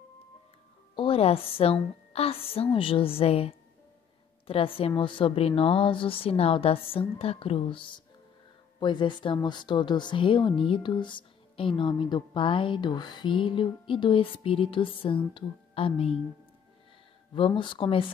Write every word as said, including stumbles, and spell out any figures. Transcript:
Oração a São José. Tracemos sobre nós o sinal da Santa Cruz, pois estamos todos reunidos em nome do Pai, do Filho e do Espírito Santo. Amém. Vamos começar.